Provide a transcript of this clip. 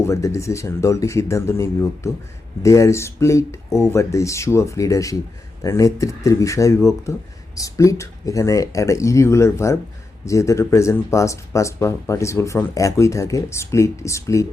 Over the decision, দলটি সিদ্ধান্ত নিয়ে বিভক্ত। They are split over the issue of leadership, তার নেতৃত্বের বিষয়ে বিভক্ত। স্প্লিট এখানে একটা ইরেগুলার ভার্ব, যেহেতু এটা present, past, past participle form একই থাকে, স্প্লিট, স্প্লিট।